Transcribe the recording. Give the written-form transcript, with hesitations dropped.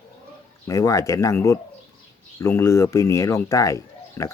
ไม่ว่าจะนั่งรถ ลงเรือไปเหนือลงใต้นะ